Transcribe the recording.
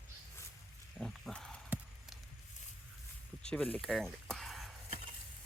குச்சிவள்ளி கிழங்கு.